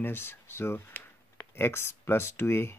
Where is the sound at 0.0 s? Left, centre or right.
Left.